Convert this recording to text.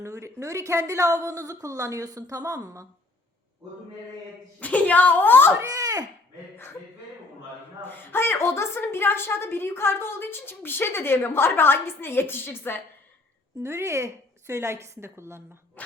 Nuri, Nuri kendi lavabonuzu kullanıyorsun, tamam mı? Götüm nereye yetişir? Ya o! Nuri! Merdiveni mi kullanayım, ne yapayım? Hayır, odasının biri aşağıda biri yukarıda olduğu için şimdi bir şey de diyemiyorum. Harbi hangisine yetişirse. Nuri söyle, ikisini de kullanma.